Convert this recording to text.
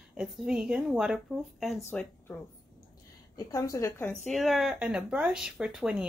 It's vegan, waterproof, and sweatproof. It comes with a concealer and a brush for 20.